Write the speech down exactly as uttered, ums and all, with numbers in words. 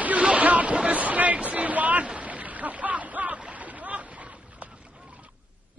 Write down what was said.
You look out for the snakes, E one!